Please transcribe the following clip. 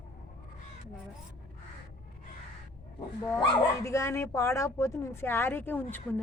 ఇలాగా బాగుంది. ఇది కానీ పాడకపోతే నేను శారీకే ఉంచుకుందాం.